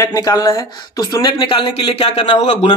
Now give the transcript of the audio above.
निकालना है। तो शून्यक निकालने के लिए क्या करना होगा, गुणन।